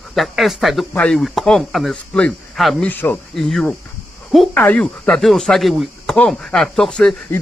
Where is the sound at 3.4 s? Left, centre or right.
Centre.